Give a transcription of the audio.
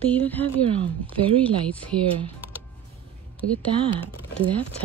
They even have your fairy lights here. Look at that. Do they have